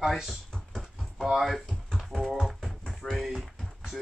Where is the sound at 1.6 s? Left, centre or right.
Centre.